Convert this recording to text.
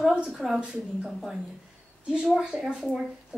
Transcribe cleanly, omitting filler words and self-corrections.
Grote crowdfundingcampagne. Die zorgde ervoor dat.